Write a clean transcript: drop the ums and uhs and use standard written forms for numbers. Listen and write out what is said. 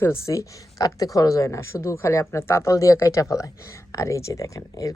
ফেলছি, কাটতে খরচ হয় না, শুধু খালি আপনার তাতাল দিয়ে কাইটা ফেলায়। আর এই যে দেখেন।